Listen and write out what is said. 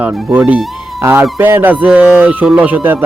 Body. আর pant আছে 1643।